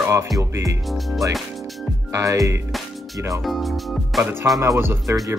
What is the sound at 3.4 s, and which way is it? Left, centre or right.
Speech, centre.